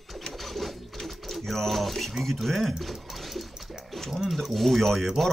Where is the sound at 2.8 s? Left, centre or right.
Centre.